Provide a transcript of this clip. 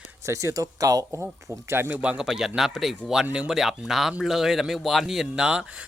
ใส่เสื้อตัวเก่าโอ้ภูมิใจไม่วานก็ประหยัดน้ำไปได้อีกวันหนึ่งไม่ได้อาบน้ำเลยนะไม่วานนี่นะ